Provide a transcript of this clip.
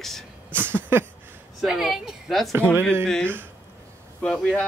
So Winning. That's one good thing. But we have.